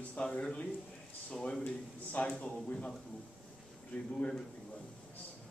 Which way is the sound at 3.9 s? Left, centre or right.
Left.